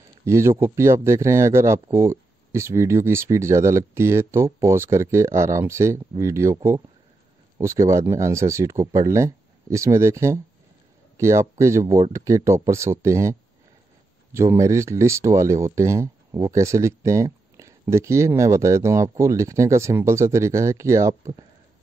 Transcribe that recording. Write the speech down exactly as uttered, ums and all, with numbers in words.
ये जो कॉपी आप देख रहे हैं, अगर आपको इस वीडियो की स्पीड ज़्यादा लगती है तो पॉज करके आराम से वीडियो को उसके बाद में आंसर शीट को पढ़ लें। इसमें देखें कि आपके जो बोर्ड के टॉपर्स होते हैं, जो मेरिट लिस्ट वाले होते हैं, वो कैसे लिखते हैं। देखिए मैं बता देता हूँ आपको, लिखने का सिंपल सा तरीका है कि आप।